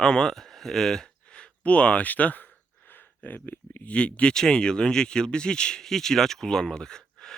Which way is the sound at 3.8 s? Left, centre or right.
Left.